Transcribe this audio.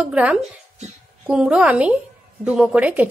গ্রাম কুমড়ো আমি ডুমো করে কেটে।